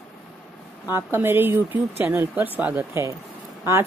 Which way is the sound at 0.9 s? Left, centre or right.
Right.